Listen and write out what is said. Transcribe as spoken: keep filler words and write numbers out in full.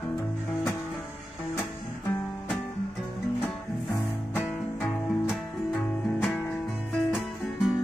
(no speech)